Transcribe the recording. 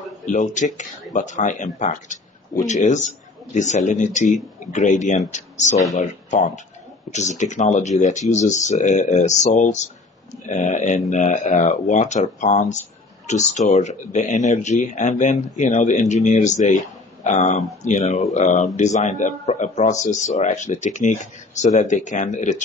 Low tech but high impact, which is the salinity gradient solar pond, which is a technology that uses salts in water ponds to store the energy. And then, the engineers, they designed a process or actually a technique so that they can